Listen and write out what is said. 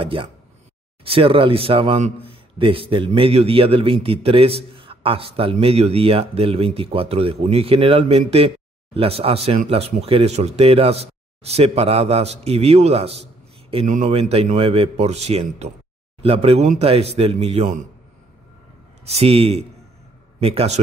Se realizaban desde el mediodía del 23 hasta el mediodía del 24 de junio y generalmente las hacen las mujeres solteras, separadas y viudas en un 99%. La pregunta es del millón. Si me caso.